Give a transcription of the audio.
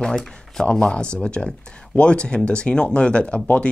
Applied to Allah Azza wa Jal. Woe to him, does he not know that a body